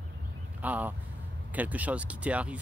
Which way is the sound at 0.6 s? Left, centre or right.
Centre.